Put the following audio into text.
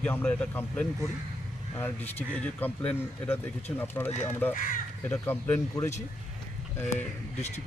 আমরা এটা কমপ্লেন করি। আর ডিস্ট্রিক্টে এই যে কমপ্লেন এটা দেখেছেন আপনারা যে আমরা এটা কমপ্লেন করেছি ডিস্ট্রিক্ট।